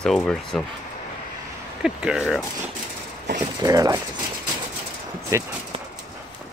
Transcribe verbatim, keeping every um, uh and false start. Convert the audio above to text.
It's over, so good girl. Good girl, Alexis. Sit.